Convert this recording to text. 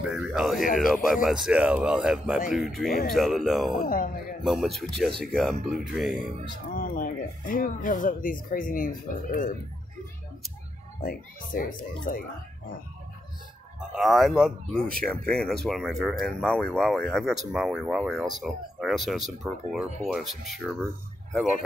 Baby, I'll hit it all by myself. I'll have my blue dreams all alone. Oh my God. Moments with Jessica on Blue Dreams. Oh my God. Who comes up with these crazy names for herb? Like, seriously, it's like, oh. I love blue champagne. That's one of my favorite. And Maui Wowie. I've got some Maui Wowie also. I also have some purple Purple. I have some sherbet. I have all kinds.